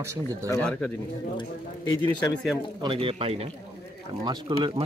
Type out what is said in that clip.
নরসিংদীর দই। আরেকটা জিনিস, মানে এই জিনিসটা আমি সেম অনেক জায়গায় পাই না, মাসকলের।